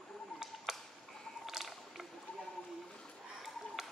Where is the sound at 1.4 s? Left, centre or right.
Centre.